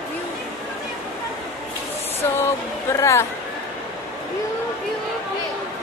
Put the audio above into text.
Sobra. View, view, view.